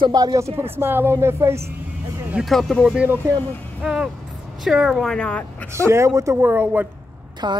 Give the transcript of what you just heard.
Somebody else to put a smile on their face? You comfortable with being on camera? Oh, sure, why not? Share with the world what kind.